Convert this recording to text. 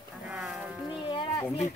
Ni era, ni el